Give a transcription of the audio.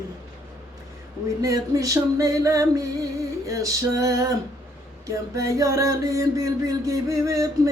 Uy netmişim neylemişim. Kempe yaralıyım bülbül gibi.